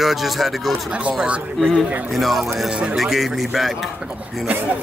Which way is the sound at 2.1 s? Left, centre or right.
Centre.